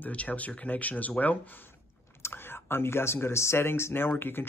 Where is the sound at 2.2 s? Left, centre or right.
Left.